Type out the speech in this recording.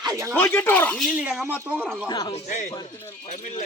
போய் கிட்ட வாடா. இல்ல இல்ல, எங்க அம்மா தூங்குறாங்க.